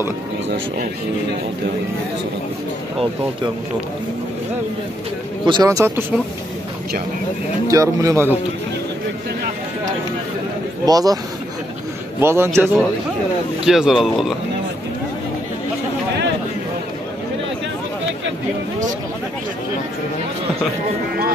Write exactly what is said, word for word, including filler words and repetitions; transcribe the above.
Bozor olti, olti yarim so'radi. Olti, olti yarim so'radi. Qo'chqor qancha aytib tursiz buni? Ikki yarim. Ikki yarim million aytib turibdi. Bozor bozor necha so'radi? Ikkiga so'radi bozor.